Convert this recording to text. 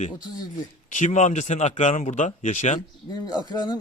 37. Kim var amca senin akranın burada yaşayan? Benim akranım.